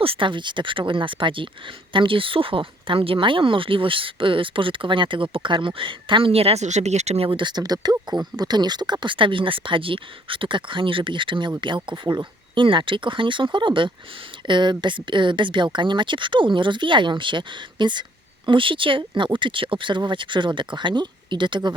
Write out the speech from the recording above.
Postawić te pszczoły na spadzi. Tam, gdzie jest sucho, tam, gdzie mają możliwość spożytkowania tego pokarmu, tam nieraz, żeby jeszcze miały dostęp do pyłku, bo to nie sztuka postawić na spadzi, sztuka, kochani, żeby jeszcze miały białko w ulu. Inaczej, kochani, są choroby. Bez białka nie macie pszczół, nie rozwijają się, więc musicie nauczyć się obserwować przyrodę, kochani, i do tego